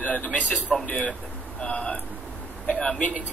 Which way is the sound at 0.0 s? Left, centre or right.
Left.